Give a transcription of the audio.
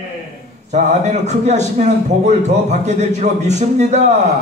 자, 아멘을 크게 하시면 복을 더 받게 될 줄로 믿습니다.